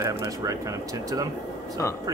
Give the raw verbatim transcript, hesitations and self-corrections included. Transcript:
They have a nice red kind of tint to them. So Huh. pretty.